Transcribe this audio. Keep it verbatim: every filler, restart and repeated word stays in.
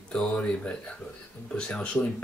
Beh, allora, possiamo solo.